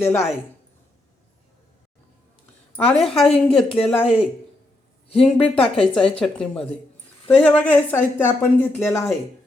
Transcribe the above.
आहे आणि हा हिंग घेतलेला आहे. हिंग बी टाकायचा आहे चटणीमध्ये. तर हे बघा, हे साहित्य आपण घेतलेलं आहे.